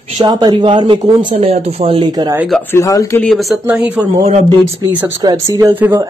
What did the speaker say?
शाह परिवार में कौन सा नया तूफान लेकर आएगा। फिलहाल के लिए बस इतना ही। For more updates please subscribe Serial Fever.